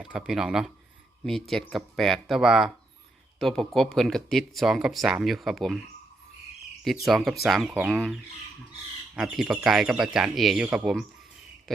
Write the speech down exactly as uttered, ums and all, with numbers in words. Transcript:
ครับพี่น้องเนาะ มีเจ็ดกับแปดแต่ว่า ตัวประกบเพิ่นก็ติดสองกับสามอยู่ครับผม ติดสองกับสามของ อาพี่ประกายกับอาจารย์เออยู่ครับผม